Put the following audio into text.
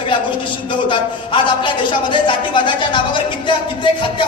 सगळ्या गोष्टी सिद्ध होतात. आज आपल्या देशामध्ये जातीवादाच्या नावावर कित्येक हत्या.